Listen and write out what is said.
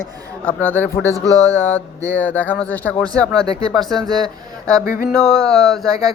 আপনাদের ফুটেজগুলো দেখানোর চেষ্টা করছি। আপনারা দেখতেই পাচ্ছেন যে বিভিন্ন জায়গায়।